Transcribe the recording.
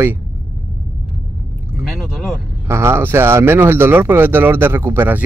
Hoy. Menos dolor. Ajá, o sea, al menos el dolor, pero es dolor de recuperación.